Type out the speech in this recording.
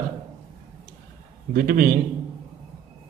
Between.